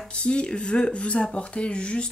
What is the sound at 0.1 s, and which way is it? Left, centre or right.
Speech, left.